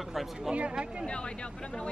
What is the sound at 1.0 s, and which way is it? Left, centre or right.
Speech, left.